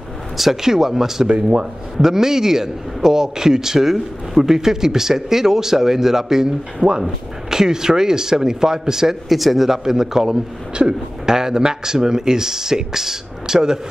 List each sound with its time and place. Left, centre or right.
0.4 s speech: centre
3.8 s speech: centre
4.6 s speech: centre
9.3 s a man's voice: centre
9.7 s speech: centre
10.7 s speech: right